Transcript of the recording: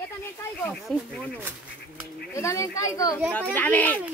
Yo también caigo. Así. Yo también caigo.